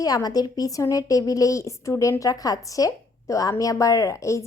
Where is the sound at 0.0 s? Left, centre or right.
Left.